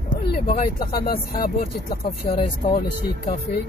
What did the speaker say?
واللي بغى يتلاقى مع صحابو تيتلاقاو في شي resto ولا شي كافي.